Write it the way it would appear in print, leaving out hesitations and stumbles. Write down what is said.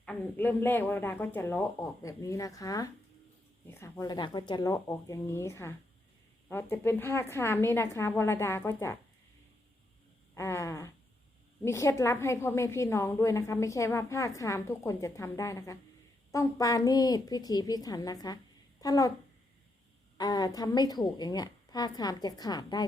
อันเริ่มแรกวรดาก็จะเลาะออกแบบนี้นะคะ นี่ค่ะวรดาก็จะเลาะออกอย่างนี้ค่ะ เราจะเป็นผ้าคามนี่นะคะวรดาก็จะ มีเคล็ดลับให้พ่อแม่พี่น้องด้วยนะคะ ไม่ใช่ว่าผ้าคามทุกคนจะทำได้นะคะ ต้องปานีตพิถีพิถันนะคะ ถ้าเรา ทำไม่ถูกอย่างเงี้ย ผ้าคามจะขาดได้